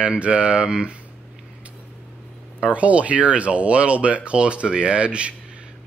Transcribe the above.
And our hole here is a little bit close to the edge.